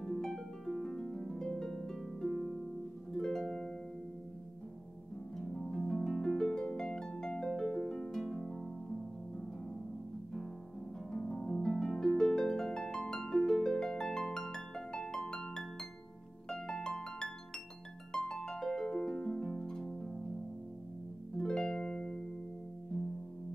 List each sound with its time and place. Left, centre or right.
0.0 s harp: centre
5.5 s harp: centre
11.1 s harp: centre
21.4 s harp: centre